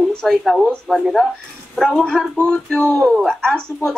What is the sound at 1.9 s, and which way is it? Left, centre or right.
Speech, centre.